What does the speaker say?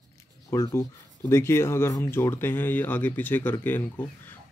Equal to, तो देखिए अगर हम जोड़ते हैं ये आगे पीछे करके इनको।